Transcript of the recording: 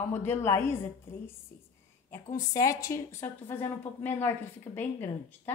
O modelo Laís é 3, 6. É com 7, só que tô fazendo um pouco menor, que ele fica bem grande, tá?